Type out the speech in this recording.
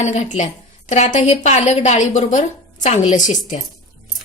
घातल्यात. तर आता हे पालक डाळीबरोबर चांगलं शिजत्यात.